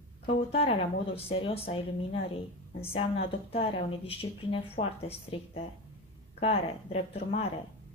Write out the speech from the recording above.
Căutarea la modul serios a iluminării înseamnă adoptarea unei discipline foarte stricte, care, drept urmare,